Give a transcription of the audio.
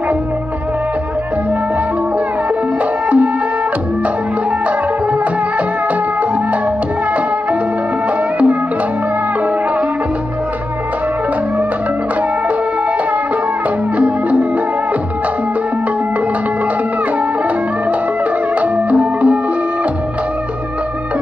(no speech)